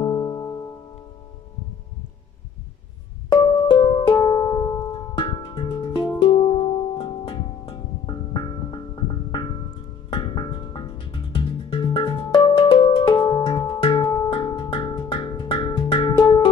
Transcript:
(no speech)